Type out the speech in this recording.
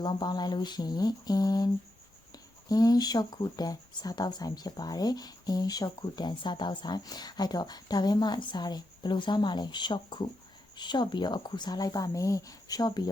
လုံးပေါင်းလိုက်လို့ရှိရင် in ရှော့ခုတန်စားသောက်ဆိုင်ဖြစ်ပါတယ်။ အင်းရှော့ခုတန်စားသောက်ဆိုင်။အဲ့တော့ဒါပဲမှစားတယ်ဘယ်လိုစားမှလဲ။ ရှော့ခု short ပြီးတော့အခုစားလိုက်ပါမယ်။ short ပြီး